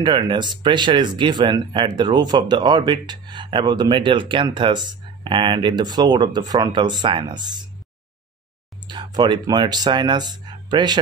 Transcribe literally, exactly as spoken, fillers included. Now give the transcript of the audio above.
Tenderness, pressure is given at the roof of the orbit, above the medial canthus, and in the floor of the frontal sinus. For ethmoid sinus, pressure